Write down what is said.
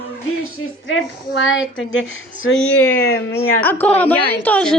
Більшість риб ховає тоді свої як, А корабель яйця. Теж.